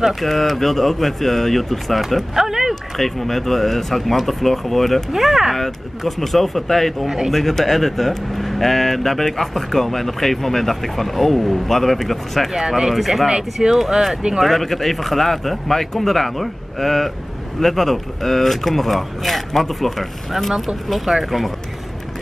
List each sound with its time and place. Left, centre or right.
0.0 s speech: centre
2.3 s a sound: centre
3.0 s speech: centre
5.1 s speech: centre
5.6 s speech: centre
12.5 s speech: centre
12.9 s speech: centre
14.4 s speech: centre